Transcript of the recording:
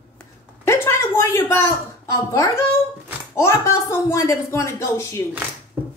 They're trying to warn you about a Virgo or about someone that was going to ghost you.